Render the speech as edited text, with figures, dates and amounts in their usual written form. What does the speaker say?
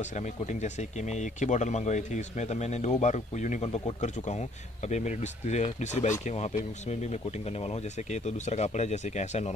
Ceramic coating जैसे कि मैं एक ही बॉटल मंगवाई थी, उसमें तो मैंने 2 बार यूनिकॉर्न पर कोट कर चुका हूँ। अभी मेरी दूसरी बाइक है, वहाँ पे उसमें भी मैं कोटिंग करने वाला हूँ। जैसे कि तो दूसरा कपड़ा है, जैसे कि ऐसा।